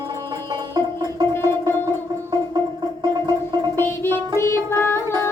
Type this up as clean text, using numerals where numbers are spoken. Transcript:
কেন? পিরিতি।